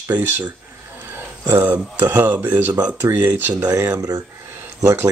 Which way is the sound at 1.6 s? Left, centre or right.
Right.